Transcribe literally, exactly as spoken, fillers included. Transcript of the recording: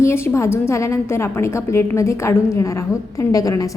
ही अशी भाजून झाल्यानंतर आपण एका प्लेटमध्ये काढून घेणार आहोत थंड करण्यासाठी.